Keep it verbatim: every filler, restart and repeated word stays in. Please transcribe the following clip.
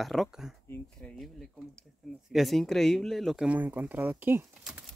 Roca. Increíble cómo está este nacimiento. Es increíble lo que hemos encontrado aquí.